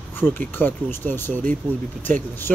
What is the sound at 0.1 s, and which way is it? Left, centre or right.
Speech, left.